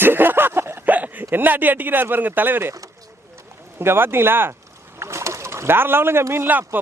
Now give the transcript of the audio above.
என்ன அடி அடிக்கிறார் பாருங்க தலைவர். இங்க பாத்தீங்களா, வேற லெவலுங்க மீன்லாம்.